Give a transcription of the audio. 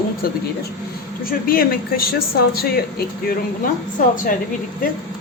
Tadı gelir. Şimdi şöyle bir yemek kaşığı salçayı ekliyorum buna. Salçayla birlikte.